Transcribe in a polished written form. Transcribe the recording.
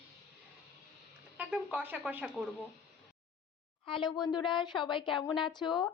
একদম কষা কষা করব। হ্যালো বন্ধুরা, সবাই কেমন আছো?